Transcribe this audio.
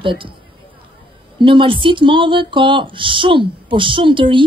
Në Malësi të Madhe ka shumë, por shumë të rinj.